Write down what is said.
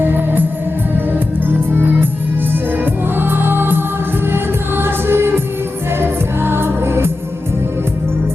Ще може нашими серцями.